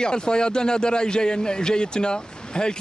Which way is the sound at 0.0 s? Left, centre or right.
Left.